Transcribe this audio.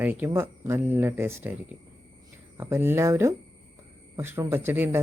കഴിക്കുമ്പോൾ നല്ല ടേസ്റ്റായിരിക്കും. അപ്പോൾ എല്ലാവരും മഷ്റൂം പച്ചടി.